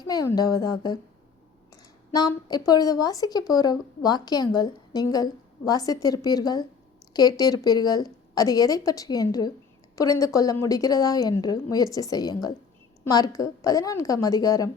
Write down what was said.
மகிமை உண்டாவதாக. நாம் இப்பொழுது வாசிக்க போகிற வாக்கியங்கள் நீங்கள் வாசித்திருப்பீர்கள், கேட்டிருப்பீர்கள். அது எதை பற்றி என்று புரிந்து கொள்ள முடிகிறதா என்று முயற்சி செய்யுங்கள். மார்க்கு 14ஆம் அதிகாரம்.